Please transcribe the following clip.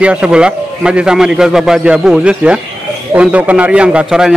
Kios sebelah masih sama di kios Bapak Jabu khusus ya. Untuk kenari yang gacoran.